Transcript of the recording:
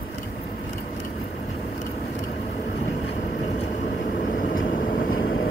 (no speech)